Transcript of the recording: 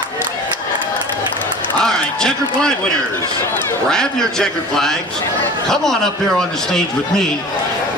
All right, checkered flag winners. Grab your checkered flags. Come on up here on the stage with me.